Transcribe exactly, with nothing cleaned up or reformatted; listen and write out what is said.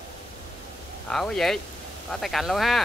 Đó quý vị, có tay cành luôn ha.